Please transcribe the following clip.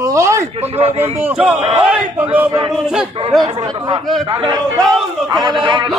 Joy Bangabandhu, Joy Bangabandhu. Sheikh.